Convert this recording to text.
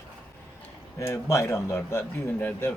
Bayramlarda, düğünlerde.